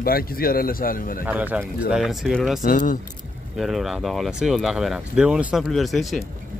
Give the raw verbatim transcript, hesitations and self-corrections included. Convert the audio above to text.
Bankingizga aralashalmayman aka. Aralashamiz. Доверенность beraverasiz? Beraveradi, xudo xohlasa, yo'lda qilib beramiz. Devonistdan pul bersangchi?